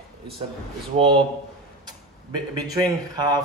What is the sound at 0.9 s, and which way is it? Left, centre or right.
Speech, centre.